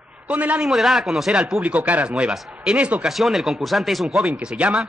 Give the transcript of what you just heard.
Con el ánimo de dar a conocer al público caras nuevas. En esta ocasión el concursante es un joven que se llama...